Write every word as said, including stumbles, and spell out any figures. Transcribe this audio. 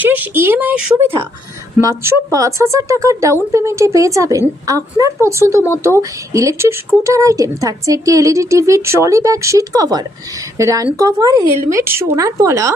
বিশেষ ইএমআই সুবিধা। মাত্র পাঁচ হাজার টাকার ডাউন পেমেন্টে পেয়ে যাবেন আপনার পছন্দ মতো electric scooter item. থাকছে একটি L E D T V, trolley bag, seat cover, run cover, helmet, সোনার পলা।